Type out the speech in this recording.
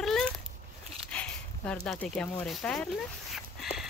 Guardate che amore Perl.